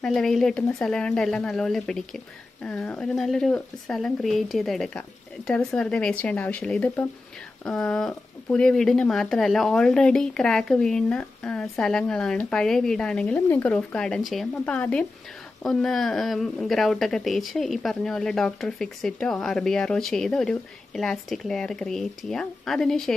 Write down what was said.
നല്ല വെയിൽ കിട്ടുന്ന സ്ഥലം കൊണ്ട് എല്ലാം നല്ലപോലെ പിടിക്കും. ഒരു നല്ലൊരു സ്ഥലം ക്രിയേറ്റ് ചെയ്തെടുക്കാം. ടെറസ് വെറുതെ വേസ്റ്റ് ചെയ്യേണ്ട ആവശ്യമില്ല. ഇതിപ്പം പുതിയ വീടിന് മാത്രമല്ല, ഓൾറെഡി ക്രാക്ക് വീഴുന്ന സ്ഥലങ്ങളാണ്. പഴയ വീടാണെങ്കിലും നിങ്ങൾക്ക് റൂഫ് ഗാർഡൻ ചെയ്യാം. അപ്പോൾ ആദ്യം ഒന്ന് ഗ്രൗട്ടൊക്കെ തേച്ച് ഈ പറഞ്ഞ പോലെ ഡോക്ടർ ഫിക്സിറ്റോ RBRO ചെയ്ത് ഒരു elastic layer create ചെയ്യുക. അതിന്.